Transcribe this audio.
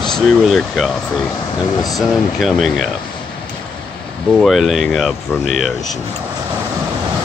Sue with her coffee and the sun coming up, boiling up from the ocean.